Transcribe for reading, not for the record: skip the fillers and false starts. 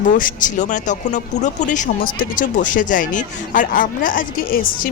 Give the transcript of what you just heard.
বসছিল, মানে তখনও পুরোপুরি সমস্ত কিছু বসে যায়নি। আর আমরা আজকে এসছি।